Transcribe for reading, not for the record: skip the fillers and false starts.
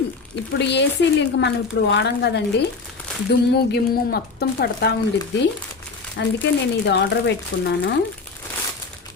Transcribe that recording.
ఇప్పుడు ఏసీలు ఇంకా మనం ఇప్పుడు వాడం కదండి, దుమ్ము గిమ్ము మొత్తం పడతా ఉండిద్ది. అందుకే నేను ఇది ఆర్డర్ పెట్టుకున్నాను.